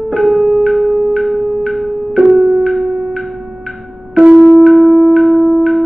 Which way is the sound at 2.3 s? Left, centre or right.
Right.